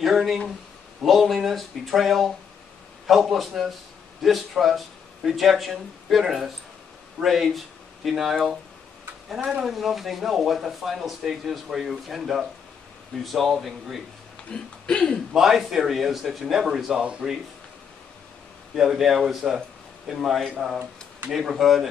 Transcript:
Yearning, loneliness, betrayal, helplessness, distrust, rejection, bitterness, rage, denial. And I don't even know if they know what the final stage is where you end up resolving grief. My theory is that you never resolve grief. The other day I was in my neighborhood.